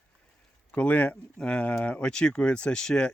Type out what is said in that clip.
Коли очікується ще.